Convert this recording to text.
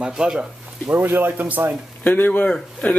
My pleasure. Where would you like them signed? Anywhere.